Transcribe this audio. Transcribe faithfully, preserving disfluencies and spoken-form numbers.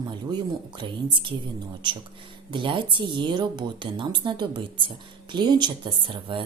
Малюємо український віночок. Для цієї роботи нам знадобиться клійончата серветка.